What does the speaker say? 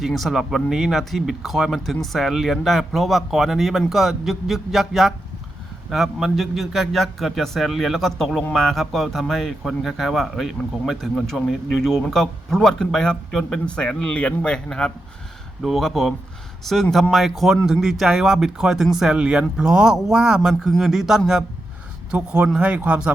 ริงสำหรับวันนี้นะที่บิตคอยน์มันถึงแสนเหรียญได้ เพราะว่าก่อนอันนี้มันก็ยึกยึกยักยัก นะครับมันยึกยึกยักยักเกือบจะแสนเหรียญแล้วก็ตกลงมาครับก็ทำให้คนคล้ายๆว่าเอ้ยมันคงไม่ถึงกันช่วงนี้อยู่ๆมันก็พรวดขึ้นไปครับ จนเป็นแสนเหรียญไปนะครับ ดูครับผม ซึ่งทำไมคนถึงดีใจว่าบิตคอยน์ถึงแสนเหรียญเพราะว่ามันคือเงินดิจิตอลครับ ทุกคนให้ความสำ